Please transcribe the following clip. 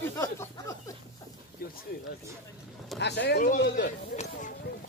Qo'yib.